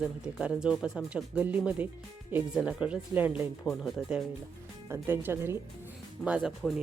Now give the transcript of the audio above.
होते, कारण जवळपास आमच्या गल्लीमध्ये एक जणाकडंच लँडलाईन फोन होता त्यावेळेला आणि त्यांच्या घरी माझा फोन.